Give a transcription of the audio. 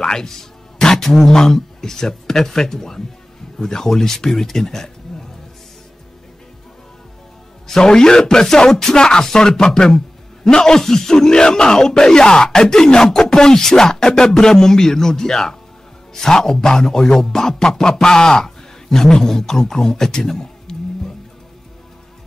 Lives. That woman is a perfect one with the Holy Spirit in her. Sɛ ɔyere pɛ sɛ wotena asɔre papa mu na osusu nneɛma a wobɛyɛ a ɛde Nyankopɔn nhyira ɛbɛbrɛ mu mmienu deɛ a, saa ɔbaa no ɔyɛ ɔbaa papapaa a Nyame Honhom Kronkron ɛte ne mu.